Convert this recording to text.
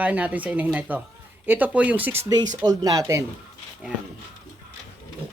Natin sa inahin na ito. Ito po yung 6 days old natin. Yan.